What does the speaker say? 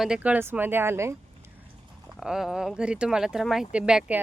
मध्ये कळसमध्ये आलोय. घरी तुम्हाला तर माहिती आहे, बॅक.